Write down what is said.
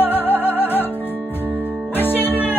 Wishing.